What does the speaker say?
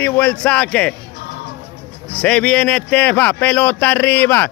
El saque. Se viene Tefa, pelota arriba.